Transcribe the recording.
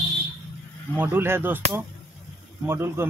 Module है दोस्तों, module को।